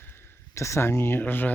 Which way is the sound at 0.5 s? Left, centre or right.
Left.